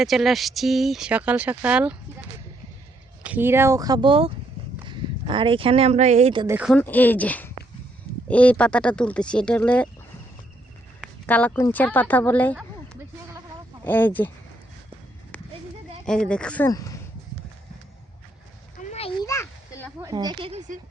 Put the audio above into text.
চলে আসছি সকাল সকাল, ক্ষীরাও খাবো। আর এখানে আমরা এই তো দেখুন, এই যে এই পাতাটা তুলতেছি, এটা হলে কালাকুঞ্চার পাতা বলে। এই যে দেখছেন। হ্যাঁ।